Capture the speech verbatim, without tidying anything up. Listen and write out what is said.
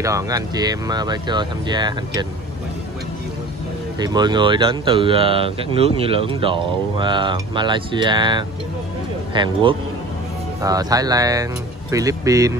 Đoàn các anh chị em biker tham gia hành trình thì mười người đến từ các nước như là Ấn Độ, Malaysia, Hàn Quốc, Thái Lan, Philippines.